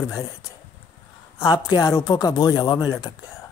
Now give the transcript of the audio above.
बह रहे थे। आपके आरोपों का बोझ हवा में लटक गया।